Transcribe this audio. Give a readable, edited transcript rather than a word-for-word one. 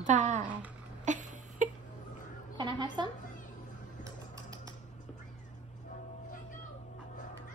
Bye. Can I have some?